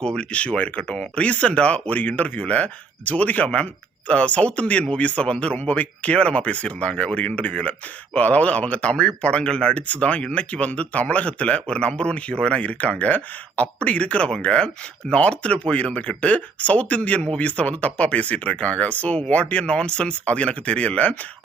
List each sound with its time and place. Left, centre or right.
0.0 s speech: centre
5.5 s speech: left